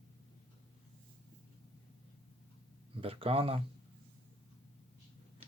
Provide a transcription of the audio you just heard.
Беркана.